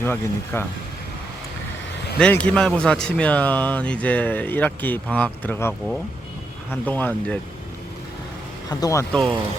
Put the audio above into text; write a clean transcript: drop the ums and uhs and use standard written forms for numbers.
마지막이니까 내일 기말고사 치면 이제 1학기 방학 들어가고 한동안 또.